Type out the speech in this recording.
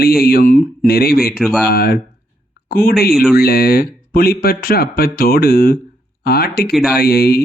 பலியையும் நிறைவேற்றுவார். கூடையிலுள்ள புளிப்பற்ற அப்பத்தோடு ஆட்டுக்கிடாயை.